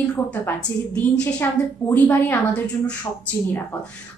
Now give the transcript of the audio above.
করতে পারছি যে দিন শেষে আমাদের পরিবারই আমাদের জন্য সবচেয়ে নিরাপদ।